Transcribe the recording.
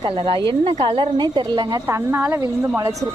கலரா என்ன கலர்னே தெரிலங்க. தன்னால் விழுந்து முளைச்சிருக்கு.